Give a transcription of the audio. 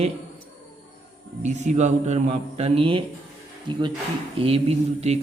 BC বাহুটার মাপটা নিয়ে কি করছি? এ বিন্দুতে।